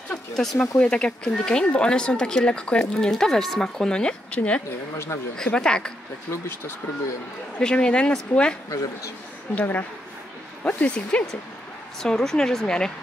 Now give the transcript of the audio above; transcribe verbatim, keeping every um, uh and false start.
To smakuje tak jak candy cane, bo one są takie lekko jakby miętowe w smaku, no nie? Czy nie? Nie wiem, można wziąć. Chyba tak. Jak lubisz, to spróbujemy. Bierzemy jeden na spółę? Może być. Dobra. O, tu jest ich więcej. Są różne rozmiary.